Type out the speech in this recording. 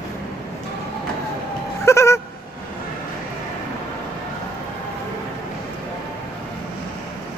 (no speech)